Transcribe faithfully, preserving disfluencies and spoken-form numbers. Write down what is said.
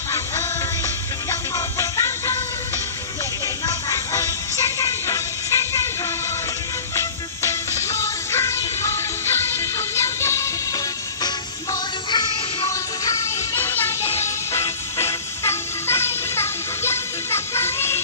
Bạn ơi, đồng hồ vừa vang rung, dậy dậy mau bạn ơi, sáng sáng rồi, sáng sáng rồi. Một hai một hai cùng nhau đến, một hai một hai đến cho đều. Tập tay tập chân tập thân.